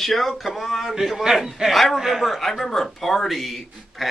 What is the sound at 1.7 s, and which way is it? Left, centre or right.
Speech, centre.